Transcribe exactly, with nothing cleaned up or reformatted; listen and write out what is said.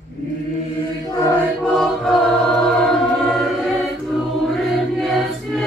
Witaj pokarmie, którym.